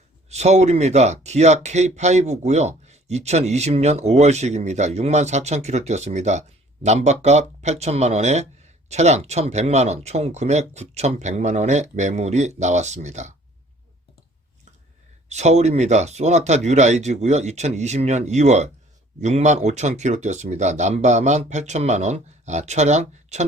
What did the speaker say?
서울입니다. 기아 K5고요. 2020년 5월식입니다. 64,000km 뛰었습니다. 남바값 8천만원에 차량 1,100만원, 총 금액 9,100만원의 매물이 나왔습니다. 서울입니다. 소나타 뉴라이즈고요. 2020년 2월 65,000km 뛰었습니다. 남바만 8천만원, 차량.